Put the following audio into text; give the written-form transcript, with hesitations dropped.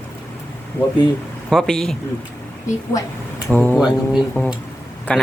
หัวปี หัวปี ปีกล้วย โอ้ กล้วยกับปี โอ้